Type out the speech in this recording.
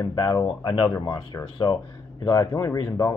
Battle another monster. So, like, the only reason